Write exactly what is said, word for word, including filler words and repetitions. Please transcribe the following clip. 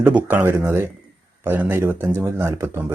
ബുക്കാണ് വരുന്നത്. പതിനൊന്ന് ഇരുപത്തഞ്ച് മുതൽ നാൽപ്പത്തൊമ്പത്.